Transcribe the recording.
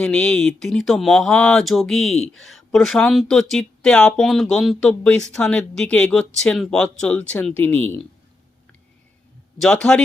নেই, তিনি তো মহাযোগী। প্রশান্ত চিত্তে আপন গন্তব্য স্থানের দিকে এগোচ্ছেন, পথ চলছেন তিনি। যথারীতি।